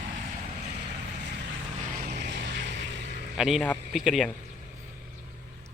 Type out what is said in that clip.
อันนี้นะครับพริกกะเหรี่ยง